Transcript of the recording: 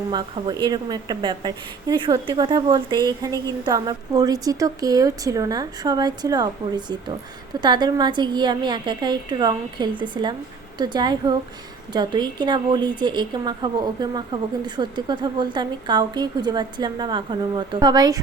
মাখাবো, এরকম একটা ব্যাপার। কিন্তু সত্যি কথা বলতে এখানে কিন্তু আমার পরিচিত কেউ ছিল না, সবাই ছিল অপরিচিত। তো তাদের মাঝে গিয়ে আমি একা একাই একটু রং খেলতেছিলাম। তো যাই হোক, যতই কিনা বলি যে একে মাখাবো ওকে মাখাবো, কিন্তু সত্যি কথা বলতে আমি কাউকেই খুঁজে পাচ্ছিলাম না মাখানোর মতো। সবাই।